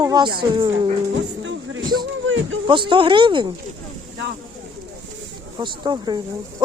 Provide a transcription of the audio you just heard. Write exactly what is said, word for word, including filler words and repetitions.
У вас е, по сто гривень? Да. По сто гривень.